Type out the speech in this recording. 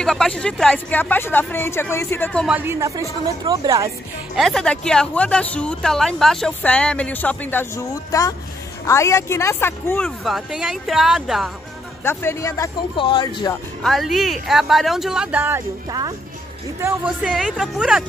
A parte de trás, porque a parte da frente é conhecida como ali na frente do Metrô Brás. Essa daqui é a Rua da Juta, lá embaixo é o Family, o Shopping da Juta. Aí aqui nessa curva tem a entrada da Feirinha da Concórdia. Ali é a Barão de Ladário, tá? Então você entra por aqui.